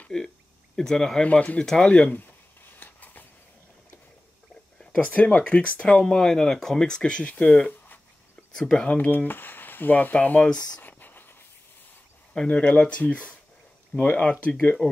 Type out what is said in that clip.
In seiner Heimat in Italien. Das Thema Kriegstrauma in einer Comicsgeschichte zu behandeln, war damals eine relativ neuartige